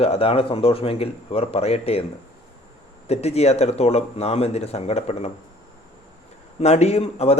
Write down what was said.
അതാണ് സന്തോഷമെങ്കിൽ അവർ പറയട്ടെ എന്ന്. തെറ്റ് ചെയ്യാത്തിടത്തോളം നാം എന്തിന് സങ്കടപ്പെടണം? നടിയും.